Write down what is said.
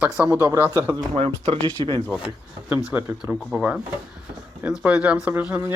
Tak samo dobre, a teraz już mają 45 zł w tym sklepie, w którym kupowałem. Więc powiedziałem sobie, że no nie.